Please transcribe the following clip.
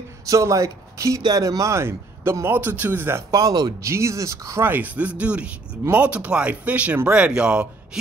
So, like, keep that in mind. The multitudes that follow Jesus Christ, this dude multiplied fish and bread, y'all.